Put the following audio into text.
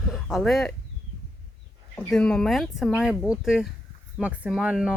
Але один момент, це має бути максимально.